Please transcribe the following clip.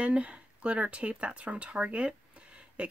Glitter tape that's from Target. It